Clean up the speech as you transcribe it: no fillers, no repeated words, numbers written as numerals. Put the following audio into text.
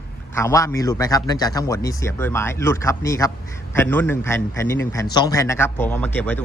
ถามว่ามีหลุดไหมครับ เนื่องจากทั้งหมดนี้เสียบด้วยไม้หลุดครับนี่ครับแผ่นนู้น1แผ่นแผ่นนี้1แผ่น2แผ่นนะครับผมเอามาเก็บไว้ตรง